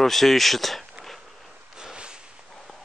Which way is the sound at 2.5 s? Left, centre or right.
Centre.